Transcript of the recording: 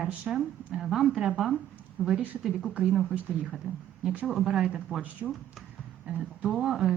Перше, вам треба вирішити, в яку країну ви хочете їхати. Якщо ви обираєте Польщу, то